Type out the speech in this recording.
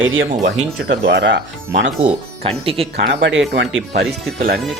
ధైర్యము వహించుట ద్వారా మనకు కంటికి కనబడేటువంటి పరిస్థితులన్నిటి.